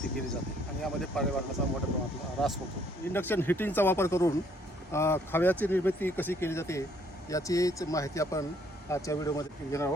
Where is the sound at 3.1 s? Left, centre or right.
Centre.